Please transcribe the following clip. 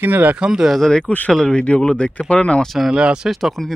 কিনে রাখুন, 2021 সালের ভিডিওগুলো দেখতে পারেন, আমার চ্যানেলে আছে। তখন।